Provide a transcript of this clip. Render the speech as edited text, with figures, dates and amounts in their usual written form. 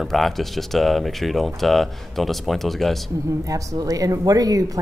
In practice, just to make sure you don't disappoint those guys. Mm-hmm, absolutely. And what are you